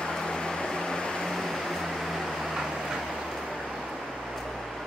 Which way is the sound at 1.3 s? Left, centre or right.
Centre.